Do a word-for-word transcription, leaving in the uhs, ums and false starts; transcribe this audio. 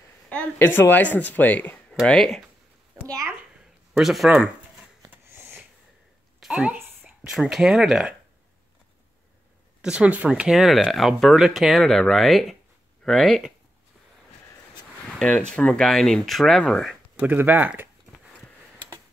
Um, It's a license plate, right? Yeah. Where's it from? It's from, S. it's from Canada. This one's from Canada, Alberta, Canada, right? Right? And it's from a guy named Trevor. Look at the back.